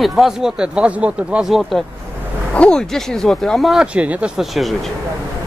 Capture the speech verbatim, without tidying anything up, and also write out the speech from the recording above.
Dwa złote, dwa złote, dwa złote. Chuj, dziesięć złotych, a macie, nie? Też chcecie żyć.